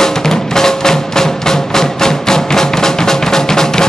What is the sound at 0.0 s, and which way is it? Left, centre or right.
Music, centre.